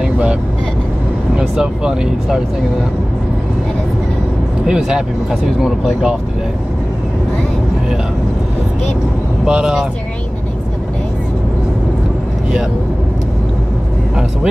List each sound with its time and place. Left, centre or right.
0.0 s vehicle: centre
1.3 s speech: centre
4.6 s speech: centre
9.5 s speech: centre